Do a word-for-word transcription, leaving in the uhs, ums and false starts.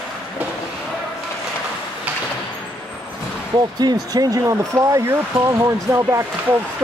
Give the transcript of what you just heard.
Both teams changing on the fly here. Pronghorns now back to full strength.